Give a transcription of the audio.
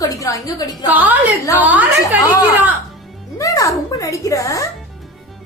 கடிக்கிறான், இங்க கடிக்கிறான், காலை கடிக்கிறான். என்னடா ரொம்ப நடிக்கிற?